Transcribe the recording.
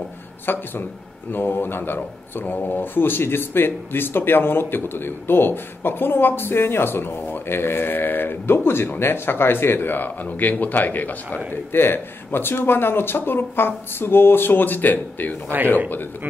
さっきなんだろう、その風刺ディストピアものっていうことでいうと、まあ、この惑星には独自のね、社会制度や言語体系が敷かれていて、まあ、中盤でチャトルパス語小辞典っていうのがテロップで出てくる。